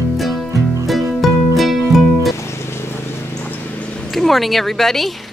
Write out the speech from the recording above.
Good morning, everybody.